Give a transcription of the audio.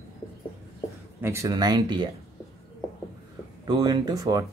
Next இந்த 90யை 2 into 40.